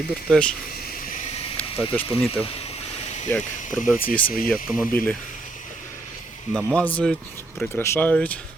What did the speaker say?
Вибір теж. Також помітив, як продавці свої автомобілі намазують, прикрашають.